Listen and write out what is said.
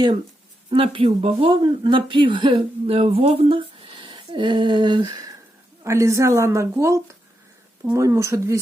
Напівбавовна, Alize Lana Gold, по-моєму, що.